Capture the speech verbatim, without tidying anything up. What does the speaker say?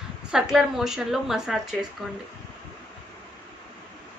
Circular మోషన్లో massage చేసుకోండి.